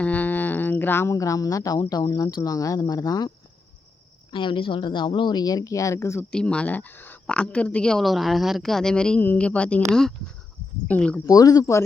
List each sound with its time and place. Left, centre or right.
0.0 s a sound: left
1.1 s speech: left
4.3 s speech: left
6.3 s speech: centre
7.3 s speech: centre
9.2 s speech: left
10.8 s speech: centre
11.3 s speech: left